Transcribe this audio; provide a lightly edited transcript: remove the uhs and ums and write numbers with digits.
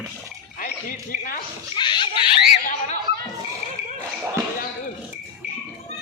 ไอ้ฉีด ฉีดน้ำ เอาไปแล้ว เอาไปยังคืน